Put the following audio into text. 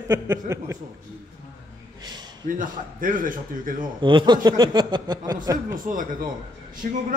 西武もそう。みんな出るでしょって言うけど、確かに西武もそうだけど、4、5グラ